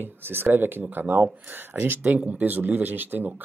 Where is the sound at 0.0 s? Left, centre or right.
Right.